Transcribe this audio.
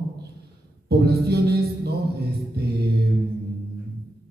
Poblaciones, ¿no?